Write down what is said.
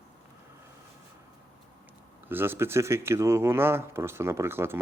За специфіки двигуна, просто, наприклад, в